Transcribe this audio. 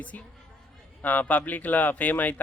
పబ్లిక్లో ఫేమ్ అవుతా.